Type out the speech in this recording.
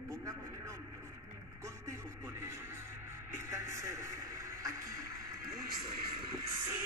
Pongámosle nombre, contemos con ellos. Están cerca, aquí, muy cerca.